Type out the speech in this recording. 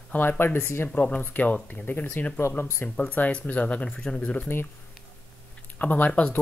हमारे पास decision problems क्या होती हैं? देखिए, decision problem simple सा है, इसमें ज़्यादा कन्फ्यूजन की ज़रूरत नहीं है। अब हमारे पास दो